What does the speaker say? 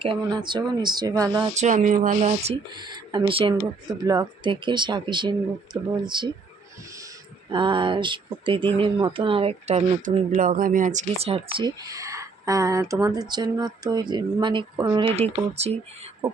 কেমন আছো? নিশ্চয়ই ভালো আছো, আমিও ভালো আছি। আমি সেনগুপ্ত ব্লগ থেকে সাখী সেনগুপ্ত বলছি। আর প্রতিদিনের মতন আর একটা নতুন ব্লগ আমি আজকে ছাড়ছি তোমাদের জন্য। তো মানে রেডি করছি। খুব।